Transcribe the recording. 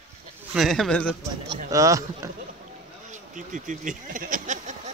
Pipi, pipi.